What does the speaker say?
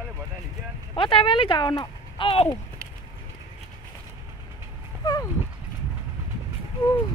Oh, tewele gak ono. Oh.